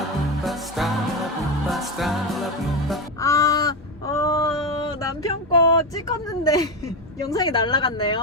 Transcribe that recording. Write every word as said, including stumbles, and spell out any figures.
아, 어, 남편 거 찍었는데 영상이 날라갔네요.